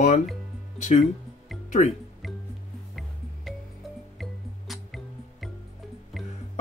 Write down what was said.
1, 2, 3.